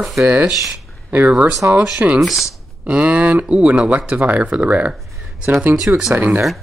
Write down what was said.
Fish, a reverse holo Shinx, and ooh, an Electivire for the rare. So nothing too exciting there.